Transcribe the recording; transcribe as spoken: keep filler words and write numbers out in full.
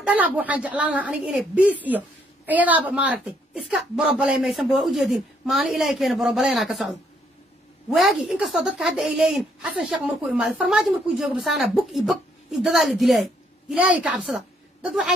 Dhanaab waxaan jeclaan lahaa aniga inay biis iyo iyadaaba maaragtay iska borobaleemaysanba. Waa ujeedin maalin Ilaahay keena borobaleenaa ka socdo waagi. Inkastoo dadka hadda ay leeyihin Xasan Sheekh markuu imaaday, Farmaajo markuu joogo, basaana bug iyo bog iyo dadaa la dilaayay. Ilaahay ka cabsada dad waxaa.